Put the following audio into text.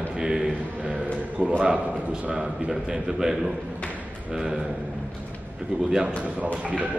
Anche colorato, per cui sarà divertente e bello, per cui godiamoci questa nuova sfida.